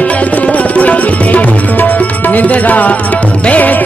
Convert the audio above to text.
दूं कोई बैठो, निंद्रा बैठ।